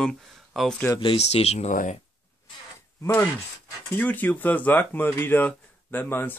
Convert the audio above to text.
Auf der PlayStation 3. Mann, YouTube versagt mal wieder, wenn man es